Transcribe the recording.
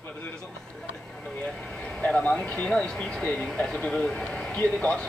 Er der mange kvinder i speedskating? Altså du ved, giver det godt?